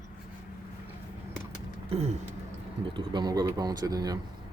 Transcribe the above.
Bo tu chyba mogłaby pomóc jedynie.